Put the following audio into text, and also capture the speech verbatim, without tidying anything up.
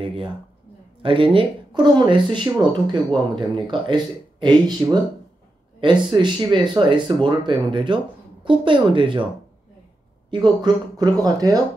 얘기야. 네. 알겠니? 그러면 에스 십은 어떻게 구하면 됩니까? S, 에이 십은? 에스 십에서 S 뭐를 빼면 되죠? 구 빼면 되죠. 네. 이거 그럴, 그럴 것 같아요?